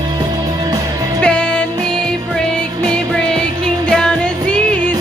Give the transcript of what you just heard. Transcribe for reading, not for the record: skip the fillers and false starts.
Bend me, break me, breaking down is easy.